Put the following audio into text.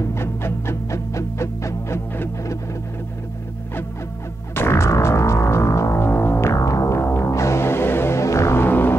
(no speech)